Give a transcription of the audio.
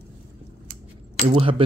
It would have been